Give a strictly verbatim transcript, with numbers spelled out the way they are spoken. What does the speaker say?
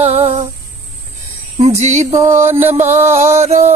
জীবন মরণ।